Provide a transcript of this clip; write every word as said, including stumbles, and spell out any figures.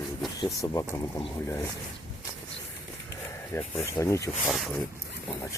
Люди ще з собаками там гуляють. Як пройшла ніч у Харкові. Вона.